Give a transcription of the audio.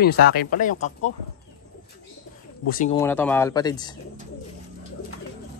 Yung sa akin pala yung kako. Busing ko muna to mga kalapatids.